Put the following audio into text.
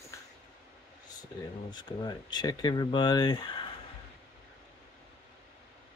Let's see, let's go back and check everybody.